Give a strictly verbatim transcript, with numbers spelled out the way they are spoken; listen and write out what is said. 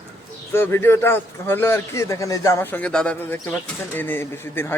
তো ভিডিওটা হলো আর কি, দেখেন এই যে আমার সঙ্গে দাদাটা দেখতে পাচ্ছেন, এ নিয়ে বেশি দিন হয়।